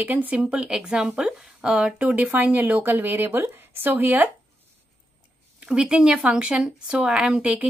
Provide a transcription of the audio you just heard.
Taken simple example to define a local variable. So here within a function, so I am taking